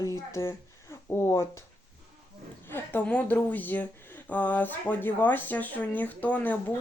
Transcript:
От. Тому, друзі, сподіваюся, що ніхто не буде.